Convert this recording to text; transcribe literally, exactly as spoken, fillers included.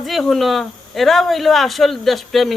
জি শুনো, এরা হইল আসল দেশপ্রেমী।